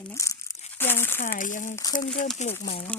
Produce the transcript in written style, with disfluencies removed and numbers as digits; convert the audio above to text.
ยังค่ะยังเพิ่งเริ่มปลูกใหม่